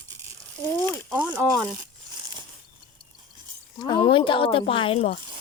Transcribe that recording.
อุ้ยอ่อนอ่อน เอามันจะเอาแต่ปลายมันบ่